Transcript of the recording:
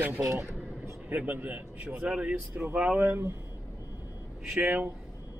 Jak będę się zarejestrowałem się.